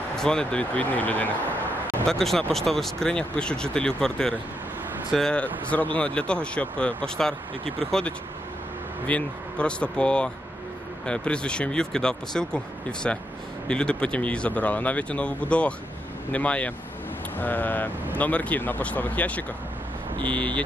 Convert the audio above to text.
Дзвонить до відповідної людини. Також на поштових скринях пишуть жителів квартири. Це зроблено для того, щоб поштар, який приходить, він просто по прізвищу ім'ю вкидав посилку і все. І люди потім її забирали. Навіть у новобудовах немає номерків на поштових ящиках. І є.